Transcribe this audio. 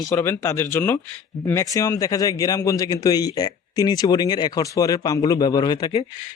করাবেন তাদের জন্য। ম্যাক্সিমাম দেখা যায় গ্রামগঞ্জে কিন্তু এই 3 ইঞ্চি বোরিংয়ের 1 হর্স পাওয়ারের পাম্পগুলো ব্যবহার হয়ে থাকে।